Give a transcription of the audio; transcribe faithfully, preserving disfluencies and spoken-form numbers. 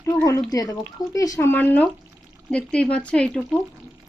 একটু হলুদ দিয়ে দেবো, খুবই সামান্য, দেখতেই পাচ্ছ এইটুকু।